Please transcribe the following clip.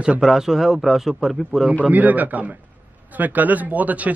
अच्छा, ब्रासो है और ब्रासो पर भी पूरा पूरा मिरर का काम है। इसमें कलर्स बहुत अच्छे।